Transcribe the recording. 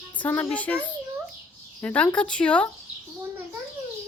Sana bir şey... Neden kaçıyor? Bu neden?